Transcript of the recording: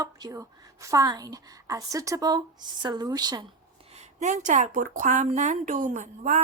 You find a suitable solution. เนื่องจากบทความนั้นดูเหมือนว่า